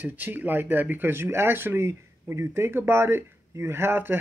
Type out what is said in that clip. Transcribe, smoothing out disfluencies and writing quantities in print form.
To cheat like that, because you actually, when you think about it, you have to